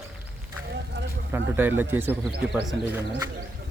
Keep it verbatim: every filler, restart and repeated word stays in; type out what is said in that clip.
Front టైర్లు వచ్చేసి ఒక ఫిఫ్టీ పర్సెంటేజ్ ఉన్నాయి.